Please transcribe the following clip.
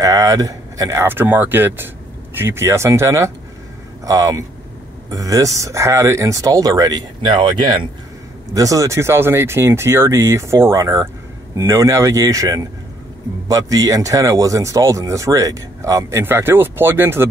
Add an aftermarket GPS antenna. This had it installed already. Now, again, this is a 2018 TRD 4Runner, no navigation, but the antenna was installed in this rig. In fact, it was plugged into the